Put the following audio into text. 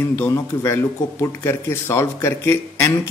इन दोनों की वैल्यू को पुट करके सॉल्व करके n की।